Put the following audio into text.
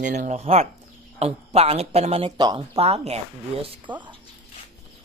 Yan ang lahat. Ang pangit pa naman ito. Ang pangit. Diyos ko.